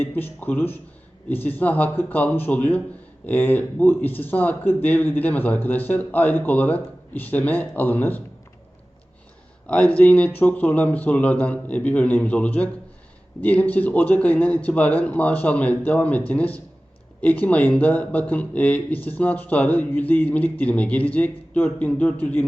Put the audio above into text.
70 kuruş istisna hakkı kalmış oluyor. Bu istisna hakkı devredilemez arkadaşlar. Aylık olarak işleme alınır. Ayrıca yine çok sorulan bir sorulardan bir örneğimiz olacak. Diyelim siz Ocak ayından itibaren maaş almaya devam ettiniz. Ekim ayında bakın istisna tutarı %20'lik dilime gelecek. 4420.